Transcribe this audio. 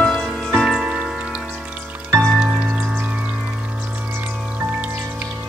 (no speech)